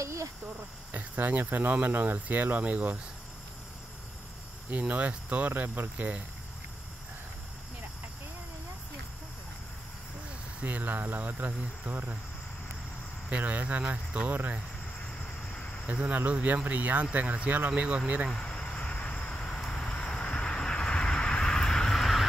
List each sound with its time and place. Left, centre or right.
0.0 s speech: right
0.9 s speech: right
4.6 s speech: right
5.5 s speech: right
5.9 s speech: right
10.6 s speech: right
13.3 s speech: right
15.5 s a sound: left
15.9 s speech: right
18.3 s vehicle: centre